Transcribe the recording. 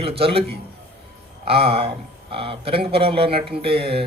జల్లుకి ఆ ఫిరంగిపురంలో ఉన్నటువంటి